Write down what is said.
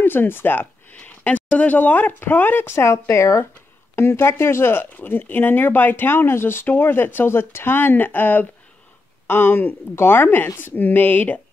And stuff. And so there's a lot of products out there. In fact, in a nearby town there's a store that sells a ton of garments made.